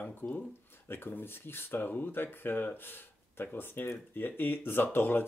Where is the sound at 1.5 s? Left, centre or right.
Left.